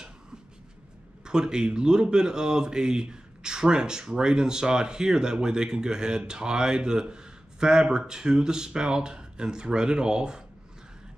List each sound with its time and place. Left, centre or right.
1.2 s speech: centre